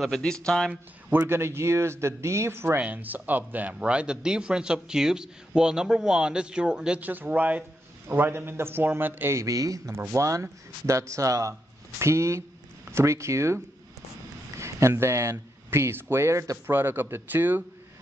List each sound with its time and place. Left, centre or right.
0.2 s speech: centre
1.1 s speech: right
2.8 s a man's voice: right
7.0 s speech: right
9.4 s speech: right
14.6 s speech: right
16.7 s speech: right